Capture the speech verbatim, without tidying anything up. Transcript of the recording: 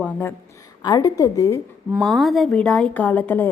அடுத்தது மாதவிடாய் காலத்தில்.